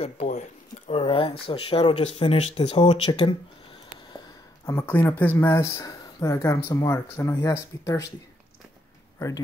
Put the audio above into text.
Good boy. Alright, so Shadow just finished his whole chicken. I'm gonna clean up his mess, but I got him some water because I know he has to be thirsty. Right,